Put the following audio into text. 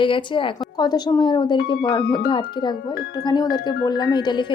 গেছে। এখন কত সময় আর ওদেরকে পড়ার মধ্যে আটকে রাখবো, একটুখানি ওদেরকে বললাম এটা লিখে।